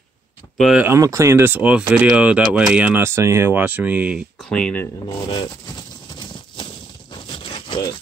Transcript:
But I'm gonna clean this off video. That way y'all not sitting here watching me clean it and all that. But